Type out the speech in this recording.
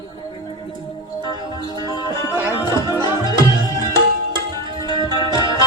Time संपला.